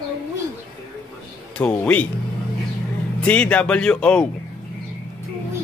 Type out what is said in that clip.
Tuwi. T-W-O.